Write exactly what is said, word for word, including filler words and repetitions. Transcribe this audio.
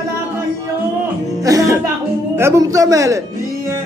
Hebu msomele.